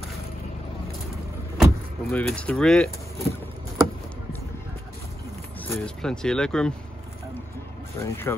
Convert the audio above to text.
We'll move into the rear. So there's plenty of legroom for any travel.